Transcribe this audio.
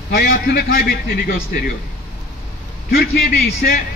Hayatını kaybettiğini gösteriyor. Türkiye'de ise